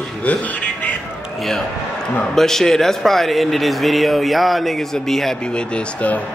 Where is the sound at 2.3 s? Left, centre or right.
Centre.